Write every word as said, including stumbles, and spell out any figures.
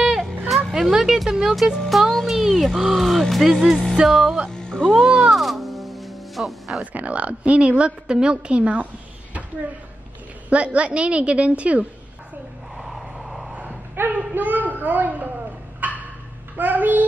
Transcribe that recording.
And look at the milk is foamy. This is so cool. Oh, I was kind of loud. Nene, look, the milk came out. Let, let Nene get in too. I'm, no, I'm calling Mom. Mommy.